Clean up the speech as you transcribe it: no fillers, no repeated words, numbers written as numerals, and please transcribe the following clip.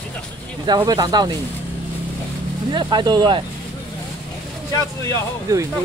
你这样会不会挡到你？你在拍对不对？下次要录影。